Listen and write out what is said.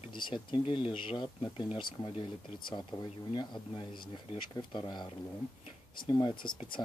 50 тенге лежат на пионерском одеяле 30 июня. Одна из них решкой, вторая орлом. Снимается специально.